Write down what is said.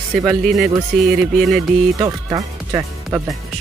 Queste palline così ripiene di torta? Cioè, vabbè.